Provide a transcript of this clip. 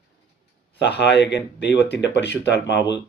സഹായകൻ ദൈവത്തിന്റെ പരിശുദ്ധാത്മാവ്.